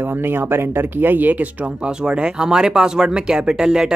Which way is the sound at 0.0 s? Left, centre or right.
Right.